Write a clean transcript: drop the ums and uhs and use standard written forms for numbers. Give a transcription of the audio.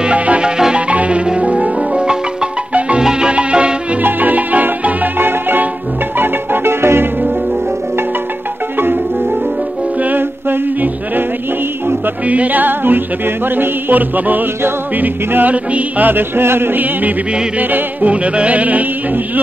Qué feliz seré junto a ti, dulce bien, por mí, por tu amor virginal, ha de ser mi vivir un edén.